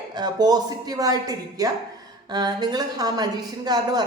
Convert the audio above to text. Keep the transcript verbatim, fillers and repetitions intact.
പോസിറ്റീവായിട്ടിരിക്കുക. നിങ്ങൾ ആ magician card.